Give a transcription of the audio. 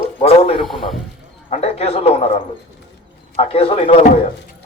గొడవలు ఇరుక్కున్నారు, అంటే కేసుల్లో ఉన్నారు వాళ్ళు, ఆ కేసులో ఇన్వాల్వ్ అయ్యారు.